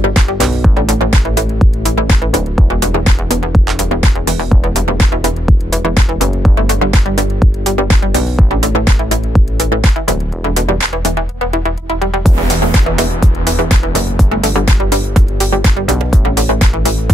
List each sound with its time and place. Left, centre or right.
0.4 s music: centre
14.8 s music: centre